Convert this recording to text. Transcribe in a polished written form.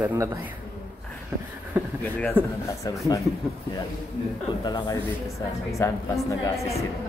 Na tayo. Gasgasan ng tax refund. Yan. Punta lang kayo dito sa Sunpass, nag-assist sila.